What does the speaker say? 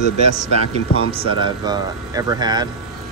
The best vacuum pumps that I've ever had.